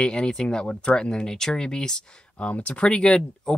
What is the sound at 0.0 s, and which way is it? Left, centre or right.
Speech, centre.